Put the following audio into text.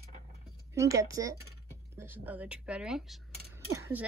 I think that's it. This is the other two batarangs. Yeah, that's it.